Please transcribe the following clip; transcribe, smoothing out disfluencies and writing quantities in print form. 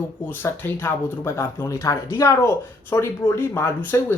ကိုဆက်ထိန်းထားဖို့သူတို့ဘက်ကမျှော်လင့်ထားတယ်။အဓိကတော့ Saudi Pro League မှာလူစိတ်ဝင်